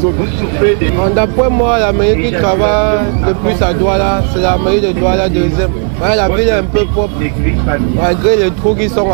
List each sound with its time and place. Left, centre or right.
0.6 s speech: right
8.0 s speech: centre